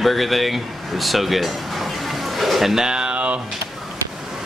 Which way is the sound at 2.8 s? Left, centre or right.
Right.